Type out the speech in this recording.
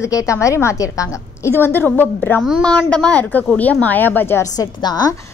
அதுக்கேற்ற மாதிரி மாற்றிருக்காங்க. இது வந்து ரொம்ப பிரம்மாண்டமாக இருக்கக்கூடிய மாயா பஜார் செட் தான்.